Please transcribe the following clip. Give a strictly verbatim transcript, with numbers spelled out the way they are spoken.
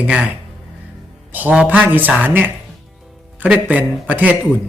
ง่ายๆ พอภาคอีสานเนี่ย เขาเรียกเป็นประเทศอุ่น